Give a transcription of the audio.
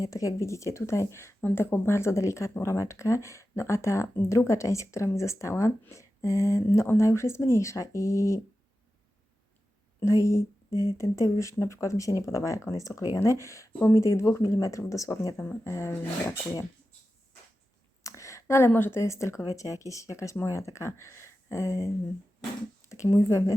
Tak jak widzicie, tutaj mam taką bardzo delikatną rameczkę, no a ta druga część, która mi została, no ona już jest mniejsza i ten tył już na przykład mi się nie podoba, jak on jest oklejony, bo mi tych 2 mm dosłownie tam brakuje. No ale może to jest tylko, wiecie, jakaś moja taka, taki mój wymysł.